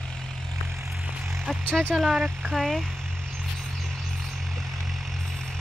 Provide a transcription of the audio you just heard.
अच्छा चला रखा है।